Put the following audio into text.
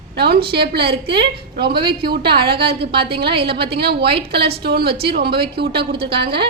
Round ஷேப்பில் இருக்குது. ரொம்பவே க்யூட்டாக அழகாக இருக்குது பார்த்தீங்களா. இதில் பார்த்தீங்கன்னா white colour stone வச்சு ரொம்பவே க்யூட்டாக கொடுத்துருக்காங்க.